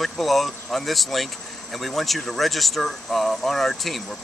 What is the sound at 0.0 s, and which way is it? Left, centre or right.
Speech, centre.